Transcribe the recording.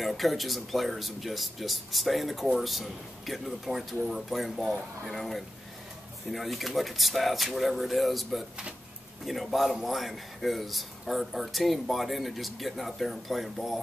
Coaches and players of just staying the course and getting to the point to where we're playing ball, and you can look at stats or whatever it is, but bottom line is our team bought into just getting out there and playing ball.